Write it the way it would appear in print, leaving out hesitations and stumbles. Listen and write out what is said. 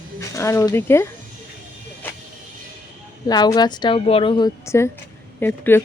আর ওদিকে লাউ গাছটাও বড় হচ্ছে একটু।